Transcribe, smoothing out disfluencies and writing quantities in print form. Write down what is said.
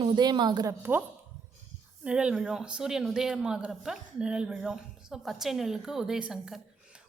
உதயமாகிறப்போ நிழல் விழும். சூரியன் உதயமாகிறப்ப நிழல் விழும். ஸோ பச்சை நிழலுக்கு உதயசங்கர்.